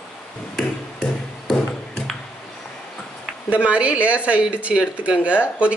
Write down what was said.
இந்த மாதிரி லேசாக இடித்து எடுத்துக்கோங்க.